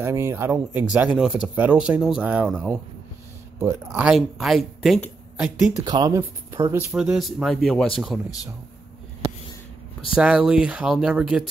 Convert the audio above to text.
I mean, I don't exactly know if it's a federal signals. I don't know. But I think the common purpose for this might be a Western Colnaso. But sadly, I'll never get